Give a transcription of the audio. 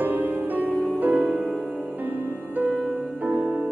(no speech)